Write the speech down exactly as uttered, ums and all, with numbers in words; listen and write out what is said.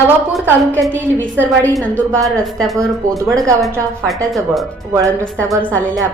नवापूर तालुक्यातील विसरवाडी नंदुरबार रस्त्यावर बोदवड गावाच्या फाट्याजवळ वळण रस्त्यावर झालेल्या.